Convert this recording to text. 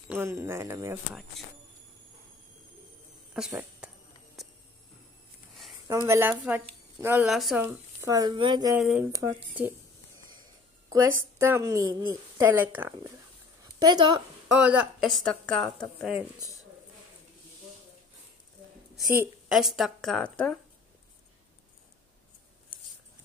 Non è la mia faccia. Aspetta. Non ve la faccio, non la so far vedere, infatti, questa mini telecamera. Però ora è staccata, penso. Sì, è staccata.